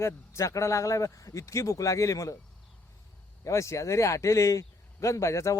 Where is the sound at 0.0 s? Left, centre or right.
Left.